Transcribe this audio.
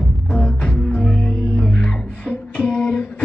Walk away and forget.